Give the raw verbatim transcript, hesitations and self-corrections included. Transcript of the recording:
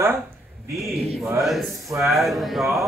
D equals square root of.